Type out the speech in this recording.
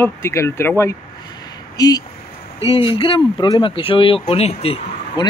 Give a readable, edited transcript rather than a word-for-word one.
Optical ultrawide. Y el gran problema que yo veo con este